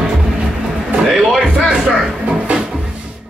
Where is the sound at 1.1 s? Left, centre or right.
Centre.